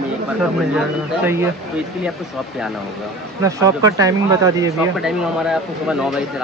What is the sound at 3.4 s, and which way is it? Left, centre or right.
Speech, centre.